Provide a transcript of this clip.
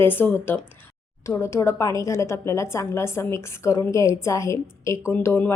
पुरेसं होतं. थोडं थोडं पाणी घालत आपल्याला चांगलं असं मिक्स करून घ्यायचं आहे. एकूण 2.